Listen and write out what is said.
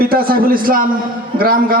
পিতা সাইফুল ইসলাম, গ্রাম।